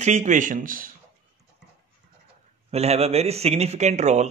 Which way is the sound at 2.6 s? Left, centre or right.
Centre.